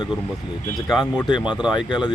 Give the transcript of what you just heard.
करून बसले. त्यांचे कान मोठे, मात्र ऐकायला.